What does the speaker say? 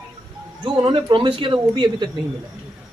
जो उन्होंने प्रॉमिस किया था वो भी अभी तक नहीं मिला।